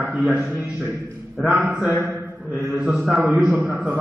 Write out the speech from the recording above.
Takiej jaśniejszej ramce. Zostały już opracowane.